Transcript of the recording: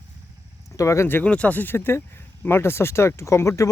তবে এখন যে কোনো চাষের সাথে মালটা চাষটা একটু কমফোর্টেবল।